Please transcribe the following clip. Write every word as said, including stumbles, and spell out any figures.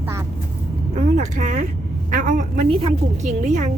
ตัด อ๋อเหรอคะ เอาเอาวันนี้ทำกุ่งกิ่งหรือยัง?